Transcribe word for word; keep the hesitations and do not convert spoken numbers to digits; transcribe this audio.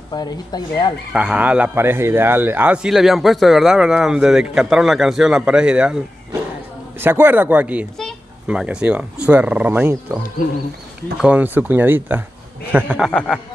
Parejita ideal. Ajá, la pareja ideal. Ah, sí le habían puesto, de verdad, ¿verdad? Desde que cantaron la canción La pareja ideal. ¿Se acuerda, Coaqui? Sí. Va que sí, va. Su hermanito. Con su cuñadita.